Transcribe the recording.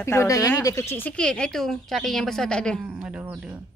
Tapi roda yang ni dia kecil sikit. Itu cari yang besar tak ada. Ada roda.